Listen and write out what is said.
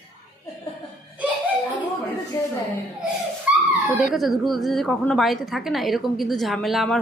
তো দেখেছো, দুটো যদি কখনো বাড়িতে থাকে না, এরকম কিন্তু ঝামেলা আমার।